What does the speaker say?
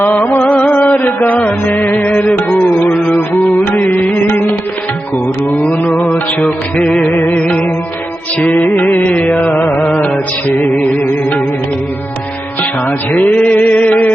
আমার গানের বুলবুলি করুণ চোখে চেয়ে আছে সাঁঝে।